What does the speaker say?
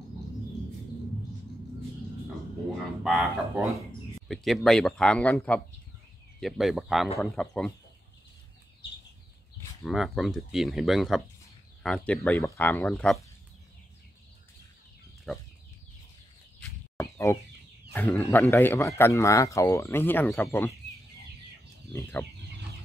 น้ำปูน้ำปลาครับผม ไปเก็บใบบักขามก่อนครับ เก็บใบบักขามก่อนครับผม มาผมจะปีนให้เบิ่งครับ หาเก็บใบบักขามก่อนครับ ครับ เอาบันไดมากันหมาเข้าในเฮือนครับผม นี่ครับ